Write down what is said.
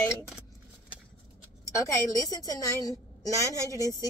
Okay, listen to 960.